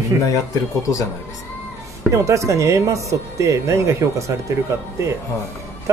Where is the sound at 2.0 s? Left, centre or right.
Right.